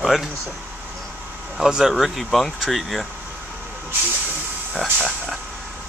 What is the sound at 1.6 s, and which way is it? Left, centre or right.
Speech, centre.